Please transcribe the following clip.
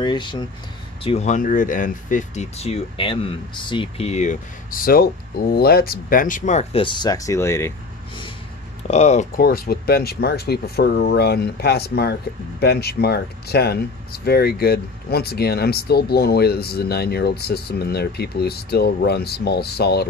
252M CPU. So let's benchmark this sexy lady. Of course, with benchmarks, we prefer to run Passmark Benchmark 10. It's very good. Once again, I'm still blown away that this is a 9-year-old system and there are people who still run small solid